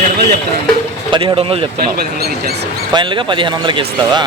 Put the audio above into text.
1700 చెప్తున్నావు. 1500కి ఇచ్చేస్తా. ఫైనల్గా 1500కి ఇస్తావా?